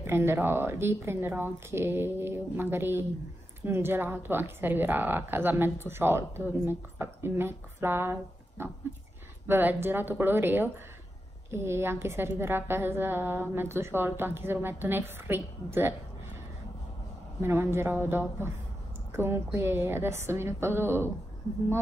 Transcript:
Prenderò anche magari un gelato, anche se arriverà a casa mezzo sciolto, il McFly, no, vabbè, gelato con l'Oreo, e anche se arriverà a casa mezzo sciolto, anche se lo metto nel freezer, me lo mangerò dopo. Comunque adesso mi riposo un